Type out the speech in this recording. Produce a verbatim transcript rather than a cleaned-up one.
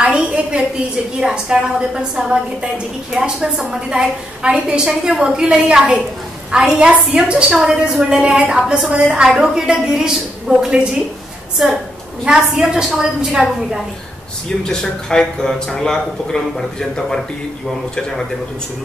आणि एक व्यक्ती जे की राजकारणामध्ये पण सहभाग घेत आहेत, जे की खेळाशी पण संबंधित आहेत आणि पेशाने ते वकीलही आहेत आणि या सीएम चषकामध्ये ते जोडलेले आहेत. आपल्यासोबत आहेत ॲडव्होकेट गिरीश गोखलेजी. सर, ह्या सीएम चषकामध्ये तुमची काय भूमिका आहे? सीएम चषक हा एक चांगला उपक्रम भारतीय जनता पार्टी युवा मोर्चाच्या माध्यमातून सुरू.